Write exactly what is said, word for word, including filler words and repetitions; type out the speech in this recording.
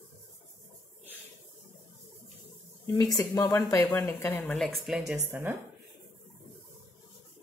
మీకు sigma bond, పై bond ఇంకా నేను మళ్ళీ ఎక్స్ప్లెయిన్ చేస్తాను.